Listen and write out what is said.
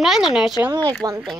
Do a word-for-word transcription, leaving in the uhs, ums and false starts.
Not in the nursery, only like one thing.